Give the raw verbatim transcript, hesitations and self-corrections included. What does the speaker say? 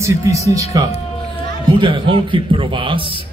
Písnička bude, holky, pro vás.